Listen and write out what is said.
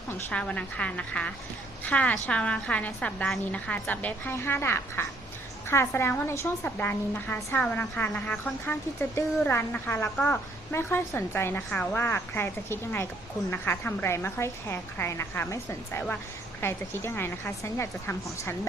ของชาววันอังคารนะคะ ค่ะ ชาววันอังคารในสัปดาห์นี้นะคะ จับได้ไพ่5ดาบค่ะ ค่ะ แสดงว่าในช่วงสัปดาห์นี้นะคะ ชาววันอังคารนะคะ ค่อนข้างที่จะดื้อรั้นนะคะ แล้วก็ไม่ค่อยสนใจนะคะว่าใครจะคิดยังไงกับคุณนะคะทำอะไรไม่ค่อยแคร์ใครนะคะ ไม่สนใจว่าใครจะคิดยังไงนะคะ ฉันอยากจะทำของฉัน